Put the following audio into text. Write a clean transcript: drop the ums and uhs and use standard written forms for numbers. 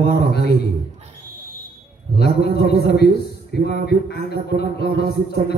Kali ini lakukan satu servis, terima Habib, angkat benar kolaborasi.